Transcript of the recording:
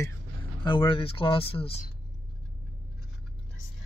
I wear these glasses.